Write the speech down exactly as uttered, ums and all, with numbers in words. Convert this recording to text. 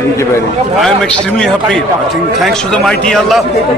के बारे में? I am extremely happy. I think thanks to the mighty Allah.